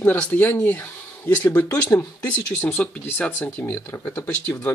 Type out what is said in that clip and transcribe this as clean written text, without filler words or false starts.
На расстоянии, если быть точным, 1750 сантиметров. Это почти в 2